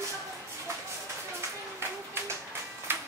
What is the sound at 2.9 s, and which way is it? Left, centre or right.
Music, right.